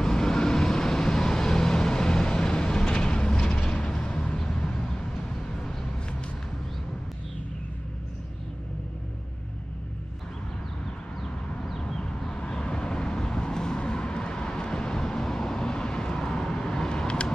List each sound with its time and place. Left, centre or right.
0.0 s vehicle: centre
11.8 s a sound: left
12.3 s vehicle: left